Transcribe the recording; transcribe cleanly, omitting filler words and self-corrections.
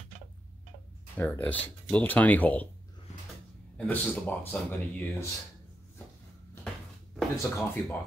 There it is, little tiny hole. And this is the box I'm going to use. It's a coffee box.